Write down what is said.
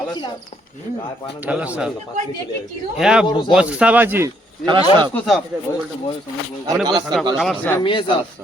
Colour সাপ। হ্যাঁ, বয়স্ক সাপ আছে, কালার সাপ, অনেক বয়স্ক সাপ, কালার সাপ। মেয়ে সাপ।